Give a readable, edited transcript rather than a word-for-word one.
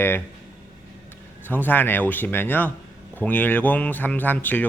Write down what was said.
성산에 오시면요, 010-3376.